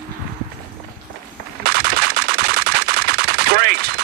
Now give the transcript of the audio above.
Great.